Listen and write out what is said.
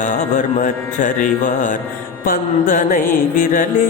யாவர் மற்றறிவார் பந்தனை விரலி.